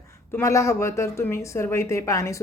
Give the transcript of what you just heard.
तुम्हाला हवं तर तुम्ही सर्व इथे पाणी.